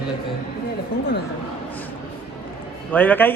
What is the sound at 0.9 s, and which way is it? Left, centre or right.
Speech, left.